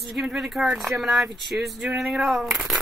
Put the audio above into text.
Just giving through the cards, Gemini, if you choose to do anything at all.